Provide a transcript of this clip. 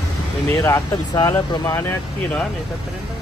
මේ රාත්ත විශාල ප්‍රමාණයක් තියෙනවා මේ පැත්තට එන්න.